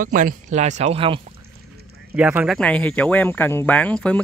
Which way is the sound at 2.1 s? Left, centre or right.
Centre.